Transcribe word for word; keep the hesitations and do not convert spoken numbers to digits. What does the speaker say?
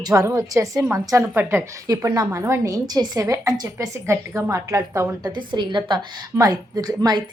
జ్వరం వచ్చేసి మంచాన పడ్డాడు. ఇప్పుడు నా మనవడిని ఏం చేసేవే అని చెప్పేసి గట్టిగా మాట్లాడుతూ ఉంటుంది శ్రీలత. మైథిలి మైథిలి.